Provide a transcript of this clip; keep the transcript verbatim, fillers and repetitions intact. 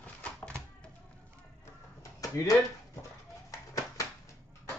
You did?